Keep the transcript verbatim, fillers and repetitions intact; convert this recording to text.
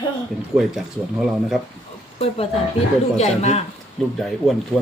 เป็นกล้วยจากสวนของเรานะครับ กล้วยปลอดสารพิษ กล้วย ลูกใหญ่มาก ลูกใหญ่อ้วนท้วน